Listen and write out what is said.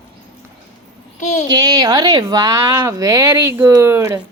કે. કે. અરે વાહ, વેરી ગુડ.